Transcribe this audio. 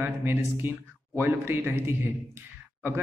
बाद मेरी skin oil free रहती है। अगर।